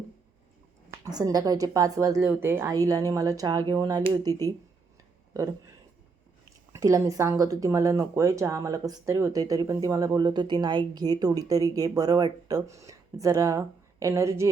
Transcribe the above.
संध्याकाळचे 5 वाजले होते. आईला आणि मला चहा घेऊन आली होती ती. तर तिला मी सांगत होती मला नको आहे चहा, मला कसं तरी होतं आहे, तरी पण ती मला बोलत होती नाही घे, थोडी तरी घे, बरं वाटतं जरा, एनर्जी.